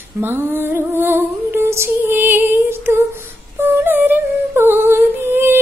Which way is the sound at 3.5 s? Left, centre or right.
Right.